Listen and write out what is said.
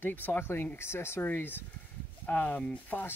Deep cycling accessories, fast